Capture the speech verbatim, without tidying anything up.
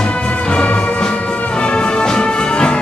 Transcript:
(no speech)